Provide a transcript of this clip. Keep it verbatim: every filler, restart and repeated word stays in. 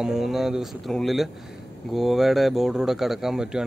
മൂന്ന് ദിവസത്തിനുള്ളിൽ ഗോവയുടെ ബോർഡറൂടെ കടക്കാൻ പറ്റുകയാണെങ്കിൽ.